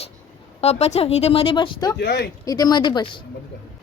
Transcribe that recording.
पप्पाच्या इथे मध्ये बसतो, इथे मध्ये बस.